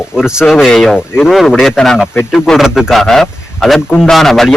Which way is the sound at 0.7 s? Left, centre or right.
Centre.